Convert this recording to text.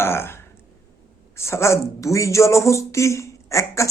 শালা দুই জলহস্তি এক কাছে।